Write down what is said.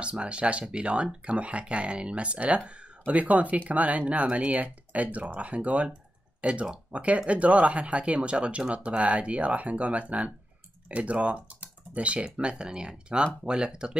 نرسم على الشاشة بلون كمحاكاة يعني للمسألة. وبيكون في كمان عندنا عملية draw، راح نقول draw. okay، draw راح نحاكيه مجرد جملة طباعة عادية، راح نقول مثلا draw the shape مثلا يعني، تمام؟ ولا في التطبيق.